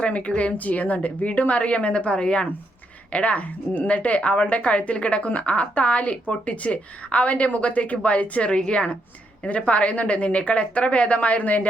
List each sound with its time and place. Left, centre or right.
0.0 s a woman's voice: left